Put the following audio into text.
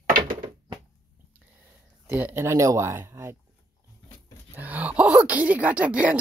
And I know why. Oh, Kitty got the panda.